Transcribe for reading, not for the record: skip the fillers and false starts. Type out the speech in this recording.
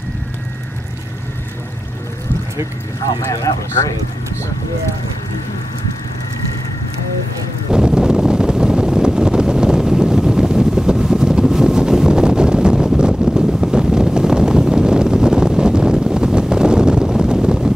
Who could confuse that Oh man, that was for a great. Slurpees? Yeah.